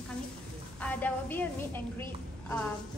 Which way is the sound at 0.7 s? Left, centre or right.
Centre.